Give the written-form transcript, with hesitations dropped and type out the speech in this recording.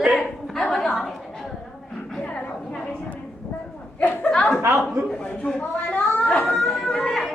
ไอ้คนเหรอ เอา เอา โอวาน้อย